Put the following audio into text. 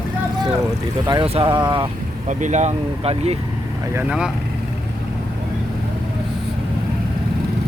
So dito tayo sa kabilang kalye. Ayan na nga.